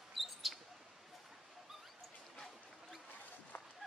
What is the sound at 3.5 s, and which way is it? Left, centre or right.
Run, left.